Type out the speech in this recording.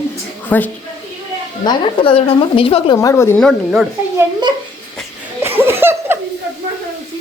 First ನಾಗಾಡ್ತಿಲ್ಲ ದೊಡ್ಡಮ್ಮ, ನಿಜವಾಗ್ಲೂ ಮಾಡ್ಬೋದು. ಇಲ್ಲಿ ನೋಡು, ನೋಡು. ಎಣ್ಣೆ.